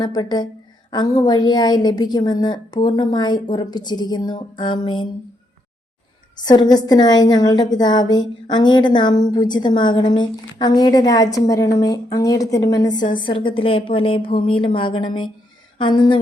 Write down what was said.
പ്പെട്ട് അങ്ങ് വഴിയായി ലഭിക്കുമെന്ന് പൂർണ്ണമായി ഉറപ്പിച്ചിരിക്കുന്നു. ആമേൻ. സ്വർഗസ്ഥനായ ഞങ്ങളുടെ പിതാവേ, അങ്ങയുടെ നാമം പൂജിതമാകണമേ. അങ്ങയുടെ രാജ്യം വരണമേ. അങ്ങയുടെ തിരുമനസ് സ്വർഗത്തിലെ പോലെ ഭൂമിയിലുമാകണമേ. അന്നു.